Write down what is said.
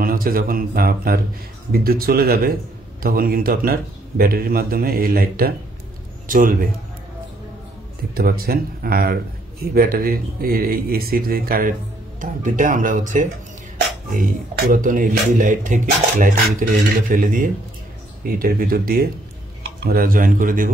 মানে হচ্ছে যখন আপনার বিদ্যুৎ চলে যাবে তখন কিন্তু আপনার ব্যাটারির মাধ্যমে এই লাইটটা জ্বলবে, দেখতে পাচ্ছেন। আর এই ব্যাটারির এই এসির যে কারেন্ট তার দুইটা আমরা হচ্ছে এই পুরাতন এলইডি লাইট থেকে লাইটের ভিতরে এগুলো ফেলে দিয়ে এইটার ভিতর দিয়ে আমরা জয়েন করে দেব।